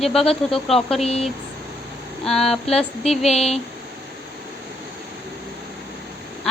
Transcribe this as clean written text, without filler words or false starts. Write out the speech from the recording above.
बघत होतो crockeries plus दिवे.